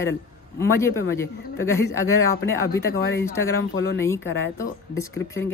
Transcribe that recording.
मजे पे मजे। तो गाइस अगर आपने अभी तक हमारे इंस्टाग्राम फॉलो नहीं करा है तो डिस्क्रिप्शन के।